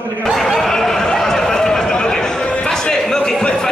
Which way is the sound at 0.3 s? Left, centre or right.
Centre.